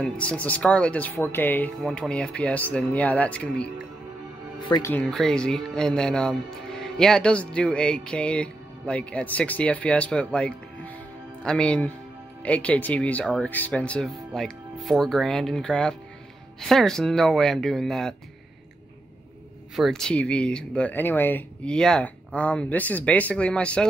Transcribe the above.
And since the Scarlett does 4K 120 FPS, then yeah, that's gonna be freaking crazy. And then yeah, it does do 8K like at 60 FPS, but like, I mean, 8K TVs are expensive, like 4 grand and crap. There's no way I'm doing that for a TV. But anyway, yeah, this is basically my setup.